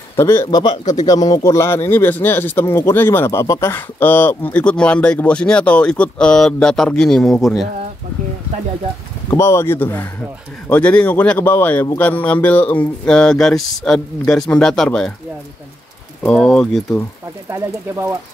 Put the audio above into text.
Tapi Bapak ketika mengukur lahan ini biasanya sistem mengukurnya gimana, Pak? Apakah ikut melandai ke bawah sini atau ikut datar gini mengukurnya? Ya, pakai tali aja. Ke bawah gitu. Ya, ke bawah. Oh, jadi mengukurnya ke bawah ya, bukan ngambil garis mendatar, Pak ya? Iya, bukan. Oh, gitu. Pakai tali aja ke bawah.